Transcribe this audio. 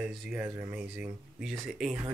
You guys are amazing. We just hit 800.